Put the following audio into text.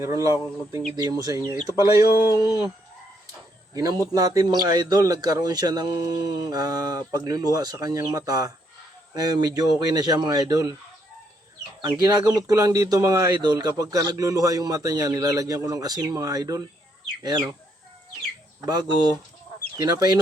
Meron lang akong kunting i-demo sa inyo. Ito pala yung ginamot natin, mga idol. Nagkaroon siya ng pagluluha sa kanyang mata. Ngayon medyo okay na siya, mga idol. Ang ginagamot ko lang dito, mga idol, kapag ka nagluluha yung mata niya, nilalagyan ko ng asin, mga idol. Ayan o. Bago, pinapainom.